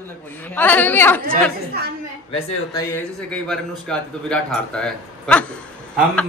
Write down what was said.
अरे राजस्थान में। वैसे होता ही है, जैसे कई बार अनुष्का आती तो विराट हारता है, पर हम।